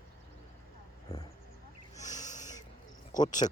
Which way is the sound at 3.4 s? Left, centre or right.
Left.